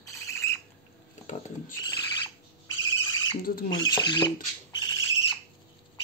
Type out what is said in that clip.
Батончик. Ну, тут мальчик будет.